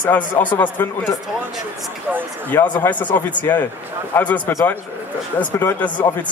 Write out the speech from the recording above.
Da ist auch sowas drin. Investorenschutzklausel. Ja, so heißt das offiziell. Also das bedeutet, dass es offiziell.